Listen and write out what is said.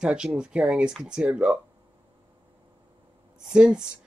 Touching with caring is considered. Since